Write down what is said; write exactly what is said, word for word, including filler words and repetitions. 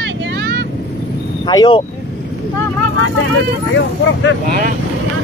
Ayo. Ayo, kurang.